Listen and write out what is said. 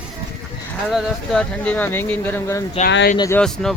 હાલો દોસ્તો, ઠંડીમાં મેગી, ગરમ ગરમ ચાય ને જો સ્નો.